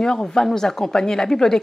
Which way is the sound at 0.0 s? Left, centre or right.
Centre.